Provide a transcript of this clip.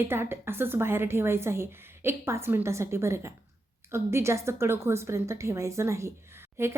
हे ताट असंच बाहेर ठेवायचं आहे एक 5 मिनिटासाठी बरं का, अगदी जास्त कडक होईपर्यंत ठेवायचं नाही. हे.